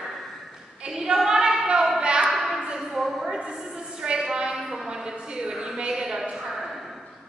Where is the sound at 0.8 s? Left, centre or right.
Centre.